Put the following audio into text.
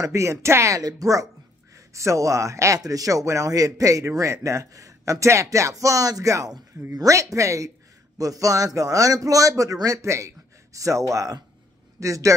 To be entirely broke. So after the show, went on ahead and paid the rent. Now, I'm tapped out. Funds gone. Rent paid, but funds gone. Unemployed, but the rent paid. So this dirt.